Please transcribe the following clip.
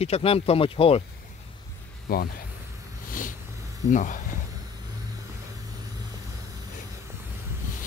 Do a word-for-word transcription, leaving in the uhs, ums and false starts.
Csak nem tudom, hogy hol van. Na.